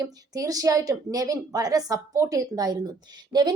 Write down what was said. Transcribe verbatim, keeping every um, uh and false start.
തീർച്ചയായിട്ടും നെവിൻ വളരെ സപ്പോർട്ട് ചെയ്തിട്ടുണ്ടായിരുന്നു. നെവിൻ.